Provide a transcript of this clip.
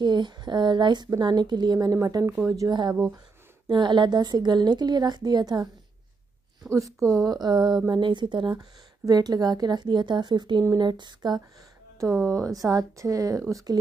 कि राइस बनाने के लिए मैंने मटन को जो है वो अलहदा से गलने के लिए रख दिया था। उसको मैंने इसी तरह वेट लगा के रख दिया था 15 मिनट्स का। तो साथ उसके लिए।